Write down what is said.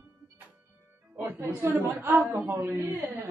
Όχι, He's gonna put alcohol in.